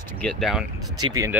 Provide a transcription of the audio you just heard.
To get down to TPNW.